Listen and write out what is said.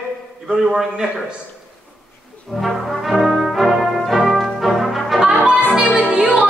You better be wearing knickers. I want to stay with you.